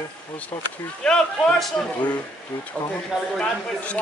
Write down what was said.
I was talking to? Yo, Partial. Blue Tacoma.